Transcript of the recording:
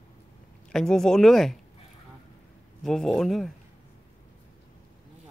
Anh vô vỗ nước này. Vô vỗ nước này.